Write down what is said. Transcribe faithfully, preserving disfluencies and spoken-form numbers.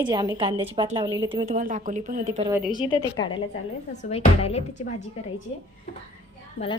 जे आम्ही कांद्याची पात लावलेली होती, मी तुम्हाला दाखवली पण होती परवा दिवशी, तर ते काढायला चालू आहे. सासूबाई काढायला, त्याची भाजी करायची आहे मला.